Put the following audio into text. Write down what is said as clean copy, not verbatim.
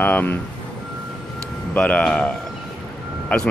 But I just want